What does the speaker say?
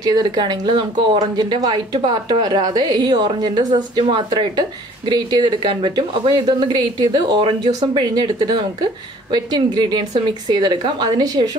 ചെയ്തെടുക്കുകയാണെങ്കിൽ നമുക്ക് ഓറഞ്ചിന്റെ white part വരാതെ ഈ ഓറഞ്ചിന്റെ സെസ്റ്റ് മാത്രമായിട്ട് ഗ്രേറ്റ് ചെയ്തെടുക്കാൻ പറ്റും. അപ്പോൾ ഇതൊന്ന് ഗ്രേറ്റ് ചെയ്ത് ഓറഞ്ച് ജ്യൂസും പിഴിഞ്ഞെടുത്തിട്ട് നമുക്ക് wet ingredients mix ചെയ്തെടുക്കാം. അതിനുശേഷം